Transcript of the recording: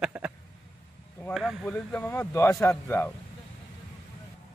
তোমার আমি বলেছিলাম আমার 10 হাত যাও।